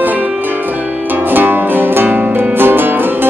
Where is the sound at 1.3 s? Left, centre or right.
Right.